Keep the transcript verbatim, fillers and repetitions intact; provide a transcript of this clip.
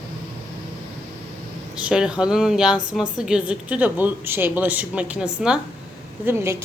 Şöyle halının yansıması gözüktü de bu şey bulaşık makinesine. Dedim leke.